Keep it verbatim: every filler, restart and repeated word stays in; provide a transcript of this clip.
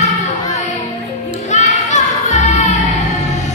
Away, you light the way.